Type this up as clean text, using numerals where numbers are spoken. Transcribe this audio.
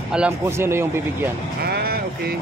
Alam kung sino yung bibigyan. Ah, okay.